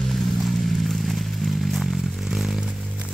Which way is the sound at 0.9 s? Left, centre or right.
Centre.